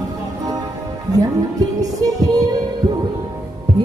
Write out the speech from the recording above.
眼睛是天。